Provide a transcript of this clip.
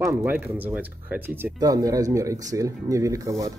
Пан, лайкра, называйте как хотите. Данный размер XL, невеликоват.